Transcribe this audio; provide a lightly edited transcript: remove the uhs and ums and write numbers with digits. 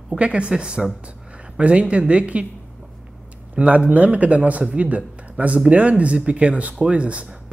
O que é ser santo? Mas é entender que na dinâmica da nossa vida, nas grandes e pequenas coisas,